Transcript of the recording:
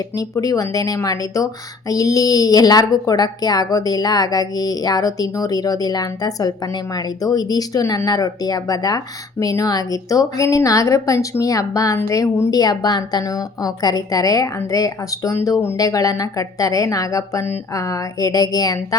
ಚಟ್ನಿ ಪುಡಿ ಒಂದೇನೆ ಮಾಡಿದ್ದು. ಇಲ್ಲಿ ಎಲ್ಲರಿಗೂ ಕೊಡೋಕ್ಕೆ ಆಗೋದಿಲ್ಲ, ಹಾಗಾಗಿ ಯಾರೂ ತಿನ್ನೋರು ಇರೋದಿಲ್ಲ ಅಂತ ಸ್ವಲ್ಪನೇ ಮಾಡಿದ್ದು. ಇದಿಷ್ಟು ನನ್ನ ರೊಟ್ಟಿ ಹಬ್ಬದ ಮೆನು ಆಗಿತ್ತು. ಹಾಗೆಯೇ ನಾಗರ ಪಂಚಮಿ ಹಬ್ಬ ಅಂದರೆ ಉಂಡಿ ಹಬ್ಬ ಅಂತಲೂ ಕರೀತಾರೆ. ಅಂದರೆ ಅಷ್ಟೊಂದು ಉಂಡೆಗಳನ್ನು ಕಟ್ತಾರೆ ನಾಗಪ್ಪನ ಎಡೆಗೆ ಅಂತ.